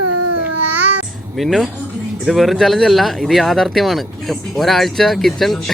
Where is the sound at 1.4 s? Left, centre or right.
Centre.